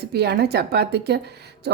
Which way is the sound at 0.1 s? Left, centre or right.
Right.